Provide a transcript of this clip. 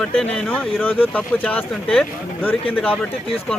కాబట్టి నేను ఈరోజు తప్పు చేస్తుంటే దొరికింది కాబట్టి తీసుకొని.